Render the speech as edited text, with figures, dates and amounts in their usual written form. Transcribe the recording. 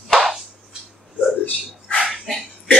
God bless you.